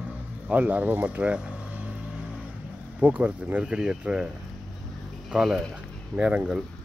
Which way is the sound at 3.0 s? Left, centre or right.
Centre.